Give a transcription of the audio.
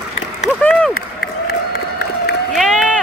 Woohoo! Yeah!